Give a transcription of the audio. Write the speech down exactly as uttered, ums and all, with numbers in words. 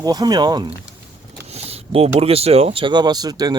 하면 뭐 모르겠어요. 제가 봤을 때는.